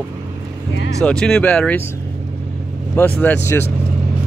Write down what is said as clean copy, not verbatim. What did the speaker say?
Yeah. So two new batteries. Most of that's just